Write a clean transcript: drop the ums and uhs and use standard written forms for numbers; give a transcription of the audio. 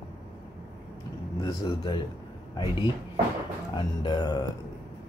This is the ID, and.